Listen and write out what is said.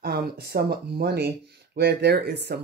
some money where there is some